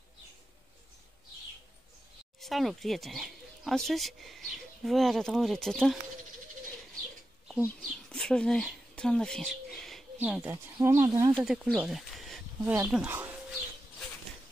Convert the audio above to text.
Salut, prieteni! Astăzi voi arăta o rețetă cu flori de trandafir. Ia uitați, vom aduna toate culorile. Voi aduna.